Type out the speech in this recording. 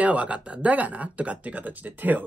は分かった。だがな、とかっていう形で手を